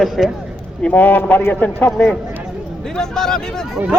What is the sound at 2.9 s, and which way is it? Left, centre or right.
Speech, centre.